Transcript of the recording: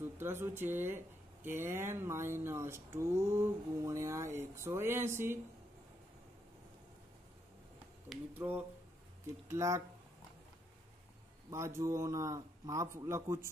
સૂત્ર શું છે? N minus two ગુણ્યા 180. તો મિત્રો, કેટલાક બાજુઓના માપ લખું.